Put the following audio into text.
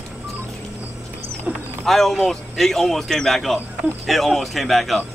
It almost came back up. It almost came back up.